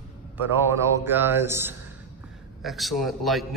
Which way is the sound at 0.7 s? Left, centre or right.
Centre.